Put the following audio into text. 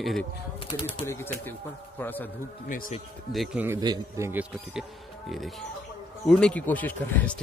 ये देखिए, चलिए इसको लेके चलते ऊपर, थोड़ा सा धूप में सेक देखेंगे, देंगे इसको, ठीक है। ये देखिए उड़ने की कोशिश कर रहा है।